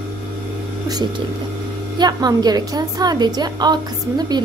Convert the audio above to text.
Bu şekilde. Yapmam gereken sadece A kısmını